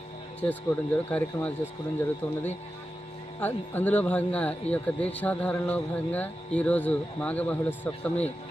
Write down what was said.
కార్యక్రమాలు చేసుకోవడం జరుగుతున్నది. అందులో భాగంగా ఈ యొక్క దీక్షాధారణలో భాగంగా ఈరోజు మాఘబహుళ సప్తమి.